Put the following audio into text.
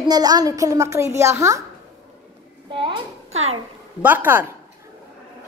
عندنا الآن الكلمة اقري لي إياها. بقر. بقر.